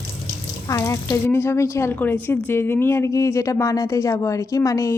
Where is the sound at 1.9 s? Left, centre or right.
Left.